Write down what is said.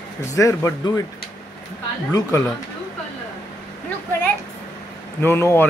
It's there, but do it. Blue color. Blue color. Blue color. No, no.